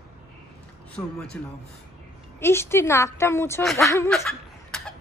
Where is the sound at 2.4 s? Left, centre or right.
Centre.